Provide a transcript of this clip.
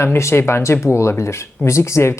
Önemli şey bence bu olabilir. Müzik zevki.